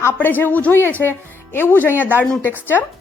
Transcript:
આપણે જેવું જોઈએ છે એવું જ અહીંયા દાળનું ટેક્સચર.